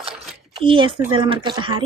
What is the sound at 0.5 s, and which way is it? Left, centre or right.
Speech, centre.